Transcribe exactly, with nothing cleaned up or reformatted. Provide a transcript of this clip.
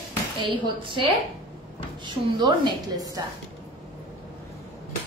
এই হচ্ছে সুন্দর নেকলেসটা।